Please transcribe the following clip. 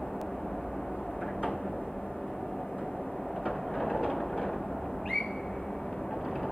(no speech)